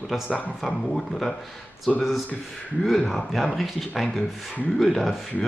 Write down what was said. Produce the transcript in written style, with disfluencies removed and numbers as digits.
Oder Sachen vermuten oder so dieses Gefühl haben. Wir haben richtig ein Gefühl dafür.